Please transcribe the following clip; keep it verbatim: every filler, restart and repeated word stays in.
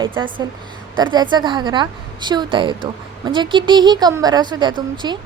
असेल तर त्याचा घागरा शिवता येतो. म्हणजे कितीही कंबर असू द्या तुमची.